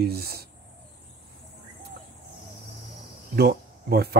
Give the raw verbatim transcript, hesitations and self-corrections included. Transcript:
Is not my